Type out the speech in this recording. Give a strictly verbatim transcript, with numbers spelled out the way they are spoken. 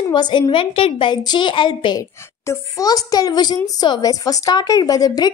Was invented by J L Baird. The first television service was started by the British.